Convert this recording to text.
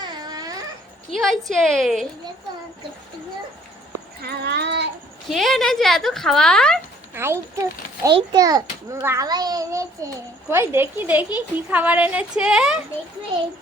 কি হয়েছে? কে এনেছে এত খাবার? এই তো বাবা এনেছে। কই দেখি দেখি কি খাবার এনেছে। দেখবে।